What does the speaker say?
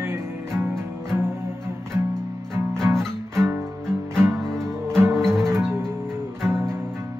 You in, hold you in.